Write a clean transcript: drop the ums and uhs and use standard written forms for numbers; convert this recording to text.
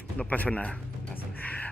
No pasó nada. Así es.